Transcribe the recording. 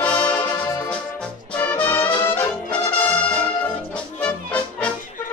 (no speech)